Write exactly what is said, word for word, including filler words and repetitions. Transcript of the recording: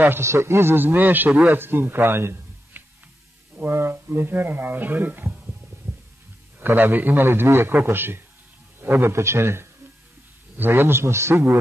Što se izuzme šerijatskim klanjem. ومثالا على ذلك Kada bi imali dvije kokoši, obe pečene, za jednu smo sigurni.